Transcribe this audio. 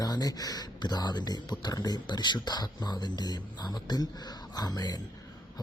പിതാവിന്റെയും പുത്രന്റെയും പരിശുദ്ധാത്മാവിന്റെയും നാമത്തിൽ ആമേൻ.